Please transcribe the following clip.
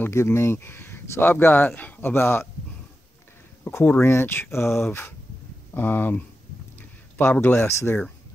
It'll give me, so I've got about a quarter inch of fiberglass there.